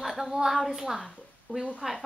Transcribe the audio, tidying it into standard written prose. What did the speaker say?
Like the loudest laugh. We were quite